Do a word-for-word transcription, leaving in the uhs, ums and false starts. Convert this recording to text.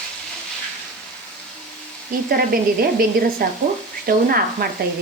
ಈ ಥರ ಬೆಂದಿದೆ. ಬೆಂದಿರೋ ಸಾಕು. ಸ್ಟವ್ನ ಆಫ್ ಮಾಡ್ತಾಯಿದ್ದೀನಿ.